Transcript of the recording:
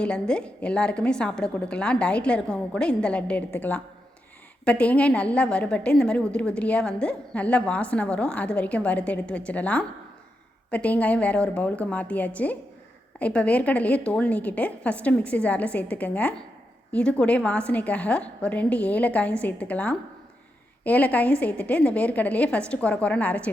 எல்லாருக்குமே சாப்பிட கொடுக்கலாம். டயட்டில் இருக்கவங்க கூட இந்த லட்டு எடுத்துக்கலாம். இப்போ தேங்காய் நல்லா வறுபட்டு இந்த மாதிரி உதிரி உதிரியாக வந்து நல்லா வாசனை வரும். அது வரைக்கும் வறுத்து எடுத்து வச்சிடலாம். இப்போ தேங்காயும் வேறு ஒரு பவுலுக்கு மாற்றியாச்சு. இப்போ வேர்க்கடலையை தோல் நீக்கிட்டு ஃபஸ்ட்டு மிக்ஸி ஜாரில் சேர்த்துக்கோங்க. இது கூட வாசனைக்காக ஒரு 2 ஏலக்காயும் சேர்த்துக்கலாம். ஏலக்காயும் சேர்த்துட்டு இந்த வேர்க்கடலையை ஃபஸ்ட்டு கொர கொரன்னு அரைச்சி.